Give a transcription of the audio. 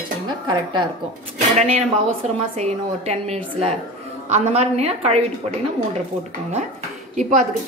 வச்சுருங்க, கரெக்டாக இருக்கும். உடனே நம்ம அவசரமாக செய்யணும் ஒரு 10 மினிட்ஸில் அந்த மாதிரி கழுவிட்டு போட்டிங்கன்னா 3.5 போட்டுக்கோங்க. இப்போ அதுக்கு